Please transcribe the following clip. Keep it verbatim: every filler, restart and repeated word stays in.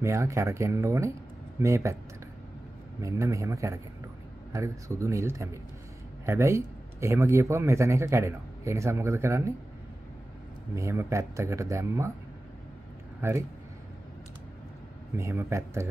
මෙයා කැරකෙන්න ඕනේ මේ පැත්තට. මෙන්න මෙහෙම කැරකෙන්න ඕනේ. හරිද? සුදු නිල් තැඹිලි. හැබැයි එහෙම ගියපුවම මෙතන එක කැඩෙනවා. ඒ නිසා මොකද කරන්නේ? මෙහෙම පැත්තකට දැම්මා. හරි. මෙහෙම පැත්තකට.